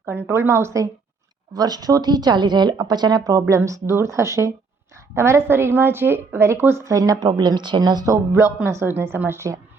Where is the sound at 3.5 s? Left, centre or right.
Right.